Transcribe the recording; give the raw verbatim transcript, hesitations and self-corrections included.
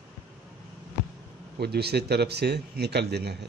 वो दूसरे तरफ से निकाल देना है।